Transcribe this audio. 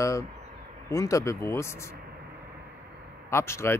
unterbewusst abstreitet.